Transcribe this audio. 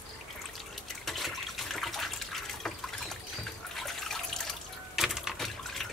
(no speech)